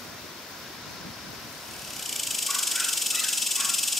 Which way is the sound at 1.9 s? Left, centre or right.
Centre.